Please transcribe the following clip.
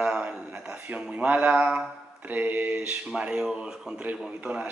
Natación muy mala, 3 mareos con 3 vomitonas.